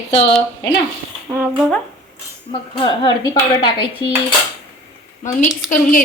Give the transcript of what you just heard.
है ना? हा, बघा. मग हळदी पावडर टाकायची, मग मिक्स करून घ्यायचं.